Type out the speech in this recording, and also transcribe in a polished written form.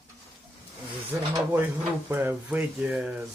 Зернової групи в виді.